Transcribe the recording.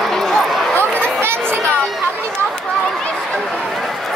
Over the fence again. How many miles per hour?